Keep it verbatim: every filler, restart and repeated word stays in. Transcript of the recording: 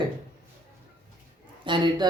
And it.